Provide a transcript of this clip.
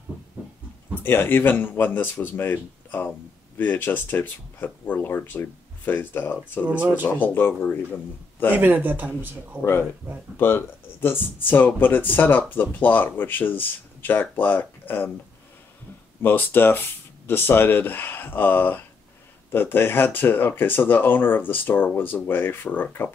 Yeah, even when this was made, VHS tapes were largely phased out. So this was a holdover even then. Even at that time, it was a holdover. Right. But it set up the plot, which is Jack Black and Mos Def decided that they had to. Okay, so the owner of the store was away for a couple.